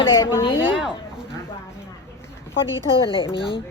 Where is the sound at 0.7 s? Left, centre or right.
Centre.